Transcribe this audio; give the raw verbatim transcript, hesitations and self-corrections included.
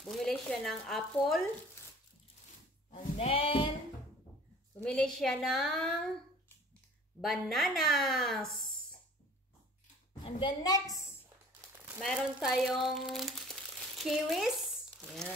Bumili siya ng apple. And then, bumili siya ng bananas. And then next, meron tayong kiwis. Yan.